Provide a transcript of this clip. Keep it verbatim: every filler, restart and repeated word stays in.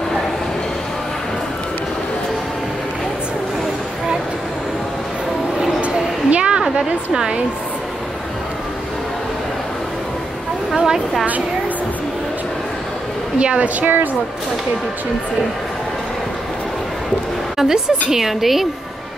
That's a really practical folding table. Yeah, that is nice. I like that. Yeah, the chairs look like they'd be chintzy. Now this is handy.